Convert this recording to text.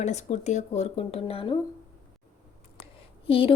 మనస్ఫూర్తిగా కోరుకుంటున్నాను. ఈ.